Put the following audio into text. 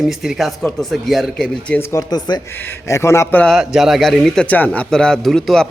মিস্ত্রি কাজ করতেছে, গিয়ারের কেবিল চেঞ্জ করতেছে। এখন আপনারা যারা গাড়ি নিতে চান, আপনারা দ্রুত।